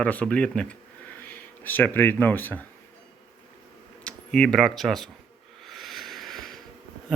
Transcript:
Зараз облітник ще приєднався. І брак часу.